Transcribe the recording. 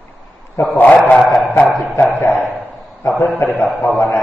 ก็ขอให้พากันตั้งจิตตั้งใจประพฤติปฏิบัติภาวนา